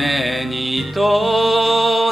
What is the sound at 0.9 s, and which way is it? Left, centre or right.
Music, centre.